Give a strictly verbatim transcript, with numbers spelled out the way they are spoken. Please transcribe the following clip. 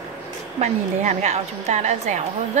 Bạn nhìn thấy hạt gạo chúng ta đã dẻo hơn rất.